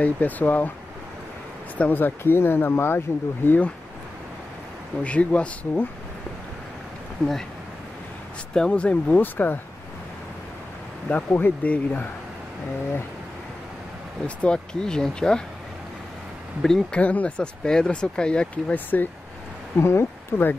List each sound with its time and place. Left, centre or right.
0.0 s speech: left
1.8 s speech: left
5.0 s speech: centre
8.5 s speech: centre
9.2 s speech: left
11.1 s speech: left
14.2 s speech: centre
16.6 s speech: centre
17.0 s speech: left
17.6 s speech: centre
19.8 s speech: left